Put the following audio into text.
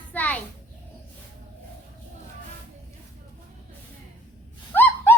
চাই।